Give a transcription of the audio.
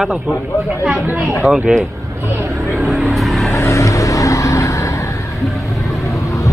Mateng, Bu. Oh, nggih.